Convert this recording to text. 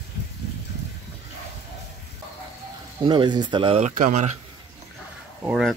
Una vez instalada la cámara, ahora